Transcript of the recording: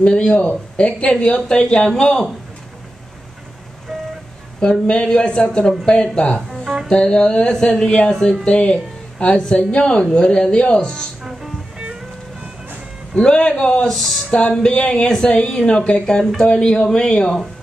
Me dijo, es que Dios te llamó por medio de esa trompeta. Desde ese día acepté al Señor, gloria a Dios. Luego también ese himno que cantó el hijo mío.